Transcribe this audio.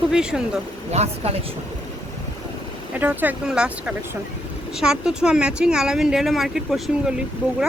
খুবই সুন্দর। Last collection. এটা হচ্ছে একদম লাস্ট কালেকশন। সার্থ ছোঁয়া ম্যাচিং, আলামিন রেলওয়ে মার্কেট, পশ্চিমগলি, বগুড়া।